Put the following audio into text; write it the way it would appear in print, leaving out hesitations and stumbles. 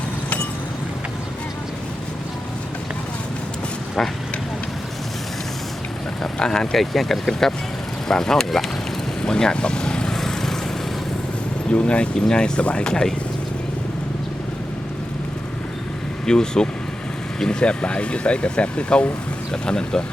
ไป นะครับ อาหารใกล้เคียงกันกับบ้านเฮานี่ล่ะ บ่ยากดอก อยู่ง่ายกินง่ายสบายใจ อยู่สุข กินแซ่บหลาย อยู่ไสก็แซ่บคือเก่า ก็เท่านั้นตั๊ว